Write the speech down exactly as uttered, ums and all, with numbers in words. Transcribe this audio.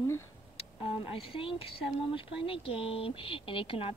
Um, I think someone was playing a game and they could not.